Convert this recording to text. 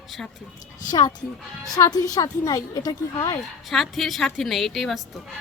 সাথী। সাথী। সাথীর সাথী নাই, এটা কি হয়? সাথীর সাথী নেই, এটাই বাস্তব।